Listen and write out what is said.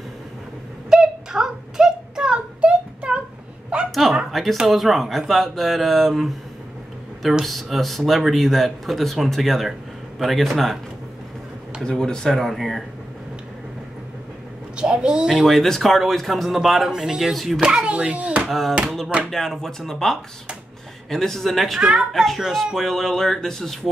Tick tock, tick tock, tick tock. Oh, I guess I was wrong. I thought that there was a celebrity that put this one together, but I guess not, because it would have said on here. Jerry. Anyway, this card always comes in the bottom, and it gives you basically a little rundown of what's in the box. And this is an extra spoiler alert. This is for